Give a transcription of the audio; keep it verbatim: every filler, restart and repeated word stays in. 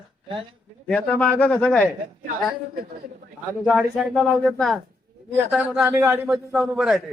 नेता माग कसं काय? आम्ही गाडी साईडला लावलेत ना, तुम्ही येताय म्हणून आम्ही गाडीमध्येच लावून उभं राहिले.